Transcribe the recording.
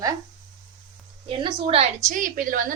எண்ணெய் சூடாயிடுச்சு. இப்போ இதில் வந்து